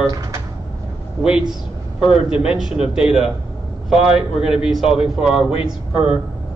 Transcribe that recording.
Weights per dimension of data phi. We're going to be solving for our weights per